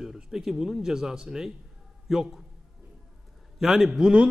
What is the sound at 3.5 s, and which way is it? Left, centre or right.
Speech, centre.